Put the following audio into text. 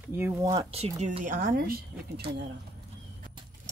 You want to do the honors? You can turn that off.